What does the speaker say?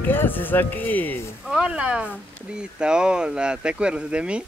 ¿Qué haces aquí? Hola. Rita, hola. ¿Te acuerdas de mí?